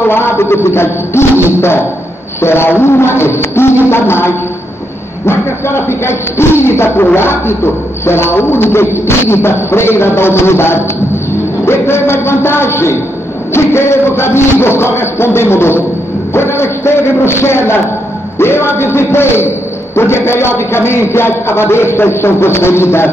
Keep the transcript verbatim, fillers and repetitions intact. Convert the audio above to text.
O hábito e ficar espírita, será uma espírita a mais. Mas se a senhora ficar espírita com o hábito, será a única espírita freira da humanidade. E tem mais vantagem. Fiquemos amigos, correspondemos-nos. Quando ela esteve em Bruxelas, eu a visitei, porque periodicamente as abadesas são transferidas.